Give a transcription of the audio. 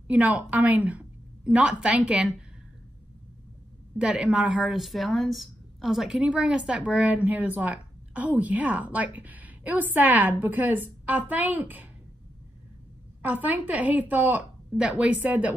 You know, I mean, not thinking that it might have hurt his feelings. I was like, can you bring us that bread? And he was like, oh yeah. Like, it was sad because I think that he thought that we said that.